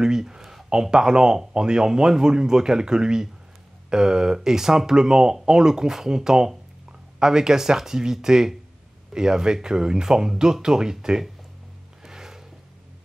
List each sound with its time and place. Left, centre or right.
0.0 s a sound: centre
0.7 s speech: centre
12.0 s music: centre